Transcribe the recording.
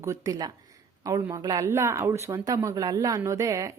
ಗೊತ್ತಿಲ್ಲ. ಅವಳ ಮಗಳಲ್ಲ, ಅವಳ ಸ್ವಂತ ಮಗಳಲ್ಲ ಅನ್ನೋದೇ.